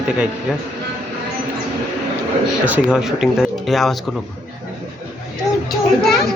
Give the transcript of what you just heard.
ते काय का कसं घ्यावं शूटिंग तर हे आवाज करू नको.